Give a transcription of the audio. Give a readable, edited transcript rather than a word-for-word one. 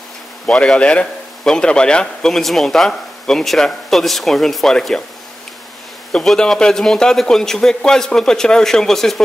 Bora, galera, vamos trabalhar, vamos desmontar, vamos tirar todo esse conjunto fora aqui, ó. Eu vou dar uma pré-desmontada, quando tiver quase pronto para tirar, eu chamo vocês para